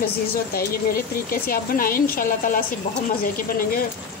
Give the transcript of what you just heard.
लजीज होता है। ये मेरे तरीके से आप बनाएं, इंशाअल्लाह ताला से बहुत मज़े के बनेंगे।